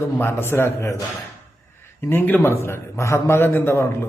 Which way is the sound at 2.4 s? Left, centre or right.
Left.